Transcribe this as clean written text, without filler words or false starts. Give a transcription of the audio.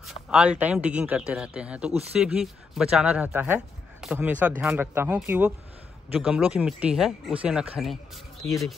All time digging करते रहते हैं, तो उससे भी बचाना रहता है। तो हमेशा ध्यान रखता हूँ कि वो जो गमलों की मिट्टी है उसे न खने। तो ये देखिए।